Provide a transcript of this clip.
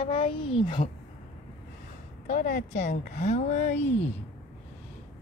かわいいの。トラちゃんかわいい。